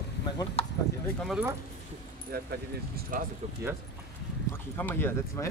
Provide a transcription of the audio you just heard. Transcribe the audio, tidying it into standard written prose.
Mein Hund ist gerade hier im Weg, komm mal rüber. Der hat gerade hier die Straße blockiert. Okay, komm mal hier, setz dich mal hin.